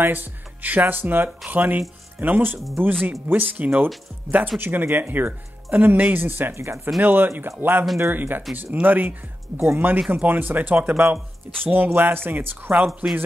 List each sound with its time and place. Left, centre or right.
0.0 s speech: right
7.0 s speech: right